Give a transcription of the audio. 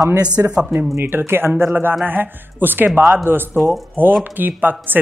हमने सिर्फ अपने मॉनिटर के अंदर लगाना है। उसके बाद दोस्तों हॉट की पक से।